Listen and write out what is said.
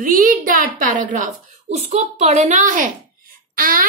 Read that paragraph, उसको पढ़ना है।